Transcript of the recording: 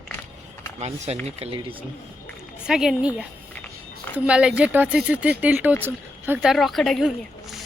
माणसांनी का लेडीजनी? सगळ्यांनी या. तुम्हाला जे टोचायचं ते तेल टोचून, फक्त रोकडा घेऊन या.